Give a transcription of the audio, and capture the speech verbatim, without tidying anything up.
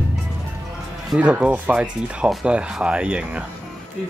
呢度嗰個筷子托都係蟹形啊！